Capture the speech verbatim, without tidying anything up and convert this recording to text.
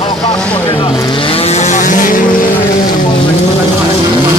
On kakkosena.